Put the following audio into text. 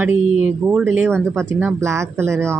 முன்னாடி கோல்டுலேயே வந்து பார்த்திங்கன்னா பிளாக் கலரு.